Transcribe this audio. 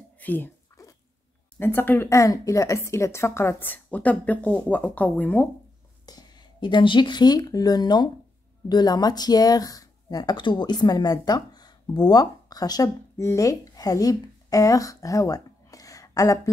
فيه. ننتقل الآن إلى أسئلة فقرة أطبق وأقوم. إذا j'écris le nom de la matière، يعني أكتب اسم المادة. Bois خشب، lait حليب، air هواء. À la.